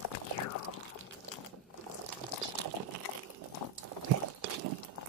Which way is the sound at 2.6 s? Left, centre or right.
Right.